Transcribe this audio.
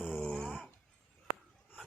Na.